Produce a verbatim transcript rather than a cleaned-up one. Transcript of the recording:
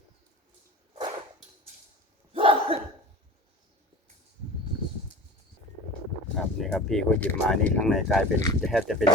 ครับนี่ครับพี่เขาหยิบมานี่ข้างในกลายเป็นแทบจะเป็น